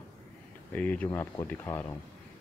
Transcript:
ये जो मैं आपको दिखा रहा हूँ।